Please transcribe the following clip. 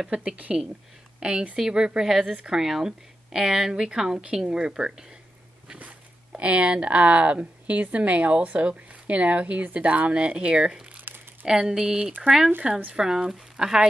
Put the king. And you see Rupert has his crown, and we call him King Rupert. And he's the male, so, you know, he's the dominant here. And the crown comes from a high